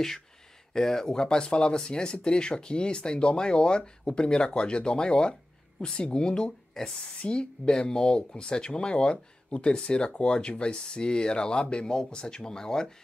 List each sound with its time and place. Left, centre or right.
0.7 s speech: centre